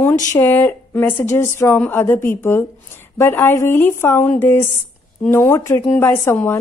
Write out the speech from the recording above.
Don't share messages from other people, but I really found this note written by someone.